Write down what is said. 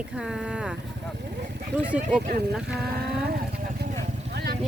ค่ะ รู้สึกอบอุ่นนะคะ